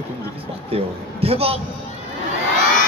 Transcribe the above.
좀 느껴서 맞대요. 대박!